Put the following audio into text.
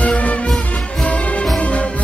(no speech)